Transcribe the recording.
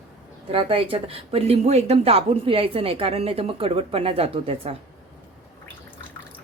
तर आता याच्यात पण लिंबू एकदम दाबून पिळायचं नाही, कारण नाही तर मग कडवटपणा जातो त्याचा.